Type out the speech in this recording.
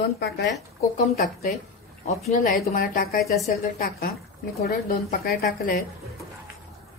2 पाकळ्या कोकम टाकते. ऑप्शनल आहे, तुम्हाला टाकायचं असेल तर टाका. मी थोडं 2 पाकळ्या टाकले.